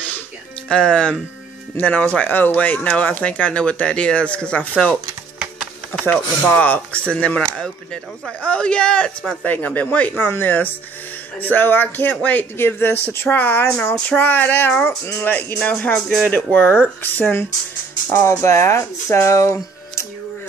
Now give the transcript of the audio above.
And then I was like, oh wait, no, I think I know what that is, because I felt the box, and then when I opened it, I was like, oh yeah, it's my thing. I've been waiting on this. So I can't wait to give this a try, and I'll try it out and let you know how good it works and all that. So.